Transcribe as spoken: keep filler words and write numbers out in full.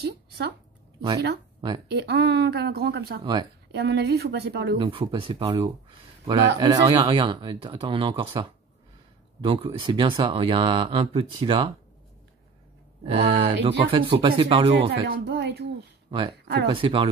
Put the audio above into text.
Ici, ça, ici, Ouais. là. Ouais. Et un grand comme ça. Ouais. Et à mon avis, il faut passer par le haut. Donc faut passer par le haut. Voilà. Alors, Bah, on sait regarde, regarde. Attends, on a encore ça. Donc c'est bien ça. Il y a un petit là. Euh, donc en fait, faut passer par le haut en fait. En bas et tout. Ouais, faut Alors. passer par le